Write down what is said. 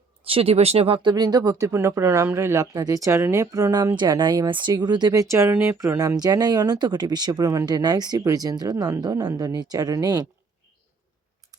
সুধী বৈষ্ণব ভক্তবৃন্দ, ভক্তিপূর্ণ প্রণাম রইল আপনাদের চরণে। প্রণাম জানাই আমার শ্রী গুরুদেবের চরণে, প্রণাম জানাই অনন্ত কোটি বিশ্ব ব্রহ্মাণ্ডের নায়ক শ্রী ব্রজেন্দ্র নন্দনের চরণে।